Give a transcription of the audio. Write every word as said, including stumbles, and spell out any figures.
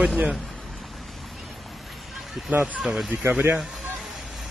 Сегодня, пятнадцатого декабря.